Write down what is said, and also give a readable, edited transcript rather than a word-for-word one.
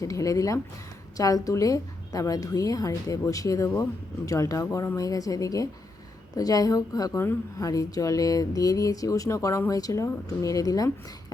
ঢেলে দিলাম। চাল তুলে তারপরে ধুয়ে হাঁড়িতে বসিয়ে দেবো। জলটাও গরম হয়ে গেছে এদিকে। তো যাই হোক, এখন হাঁড়ির জলে দিয়ে দিয়েছি, উষ্ণ গরম হয়েছিল, একটু নেড়ে দিলাম।